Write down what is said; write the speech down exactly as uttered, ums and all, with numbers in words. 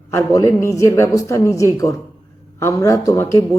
আর বলে, নিজের ব্যবস্থা নিজেই করো, আমরা তোমাকে।